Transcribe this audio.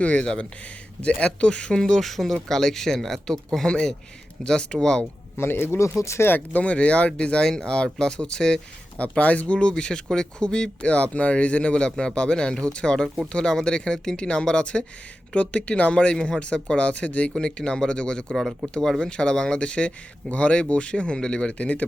হয়ে যাবেন যে এত সুন্দর সুন্দর কালেকশন এত কমে, জাস্ট ওয়াও। মানে এগুলো হচ্ছে একদমই রেয়ার ডিজাইন, আর প্লাস হচ্ছে প্রাইসগুলো বিশেষ করে খুবই আপনার রিজনেবল আপনারা পাবেন। অ্যান্ড হচ্ছে অর্ডার করতে হলে আমাদের এখানে তিনটি নাম্বার আছে, প্রত্যেকটি নাম্বারে এই হোয়াটসঅ্যাপ করা আছে, যেই কোনো একটি নাম্বারে যোগাযোগ করে অর্ডার করতে পারবেন। সারা বাংলাদেশে ঘরে বসে হোম ডেলিভারিতে নিতে।